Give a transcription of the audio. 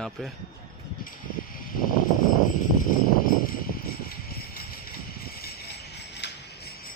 यहाँ पे।